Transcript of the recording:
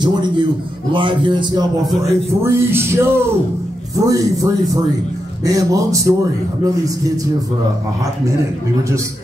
Joining you live here at Skalbar for a free show. Free, free, free. Man, long story. I've known these kids here for a hot minute. We were just